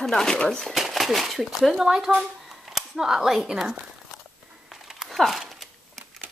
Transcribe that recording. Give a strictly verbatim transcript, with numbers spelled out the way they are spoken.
How dark it was. Should we, should we turn the light on? It's not that late, you know. Huh.